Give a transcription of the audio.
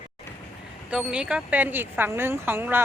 ตรงนี้ก็เป็นอีกฝั่งหนึ่งของเรา